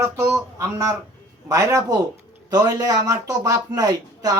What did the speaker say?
তো আপনার ভাইরাপো, তাহলে আমার তো বাপ নাই, তা।